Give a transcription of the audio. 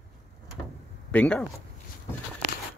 Bingo.